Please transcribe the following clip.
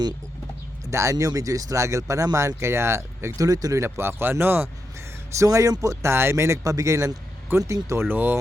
Daan nyo medyo struggle pa naman kaya nagtuloy-tuloy na po ako ano. So ngayon po tay, may nagpabigay ng kunting tulong.